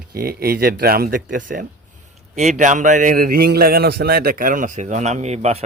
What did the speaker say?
কি এই যে ড্রাম দেখতেছেন, এই ড্রামটা রিং লাগানো আছে না, এটা কারণ আছে। যখন আমি বাসা।